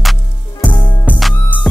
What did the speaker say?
(no speech)